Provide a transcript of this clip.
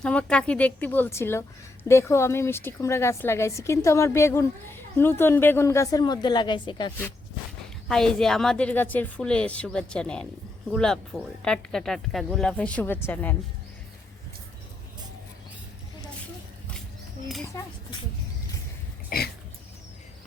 আমার কাকি দেখতে বলছিল, দেখো আমি মিষ্টি কুমড়া গাছ লাগাইছি, কিন্তু আমার বেগুন, নতুন বেগুন গাছের মধ্যে লাগাইছে কাকি। আর এই যে আমাদের গাছের ফুলের শুভেচ্ছা নেন, গোলাপ ফুল, টাটকা টাটকা গোলাপের শুভেচ্ছা নেন।